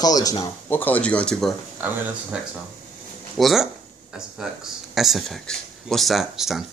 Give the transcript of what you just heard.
College now. What college are you going to, bro? I'm going to SFX now. What was that? SFX. SFX. What's that stand for?